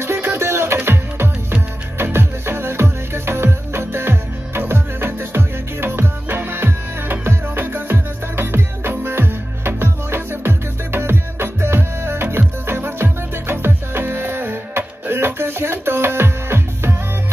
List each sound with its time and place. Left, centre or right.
0.0 s music: right